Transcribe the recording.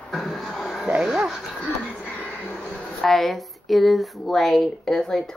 So yeah. Guys, it is late. It is like